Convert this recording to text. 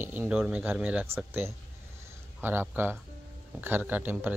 Indoor में घर में रख सकते हैं और आपका घर का टेम्परेचर।